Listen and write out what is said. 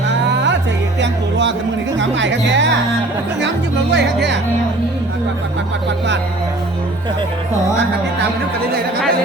เสียเตียงตัวรัวแต่มือนี่คืองามไอ้ครับแท้ คืองามยิ้มเราด้วยครับแท้ ปัดปัดปัดปัดปัดปัด ครับติดตามกันเรื่อยๆนะครับ